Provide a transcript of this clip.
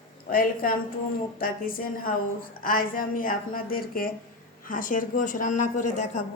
Welcome to Mukta kitchen house. আজ আমি আপনাদেরকে হাঁসের গোশ রান্না করে দেখাবো।